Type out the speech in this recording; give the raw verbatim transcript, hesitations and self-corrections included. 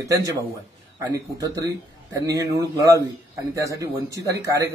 नेत्यांचे भाऊ आहे आणि कुठंतरी त्यांनी ही निवडणूक लढावी आणि त्यासाठी वंचित आणि कार्यकर्ते.